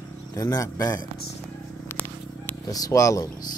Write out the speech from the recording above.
They're not bats. They're swallows.